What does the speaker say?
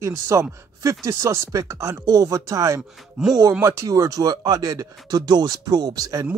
In some 50 suspects, and over time, more materials were added to those probes and